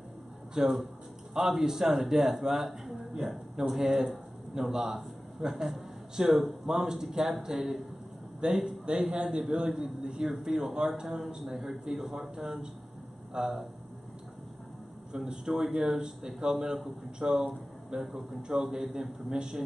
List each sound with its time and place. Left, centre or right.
0.6 s a man's voice: centre
11.6 s a man's voice: centre
15.1 s a man's voice: centre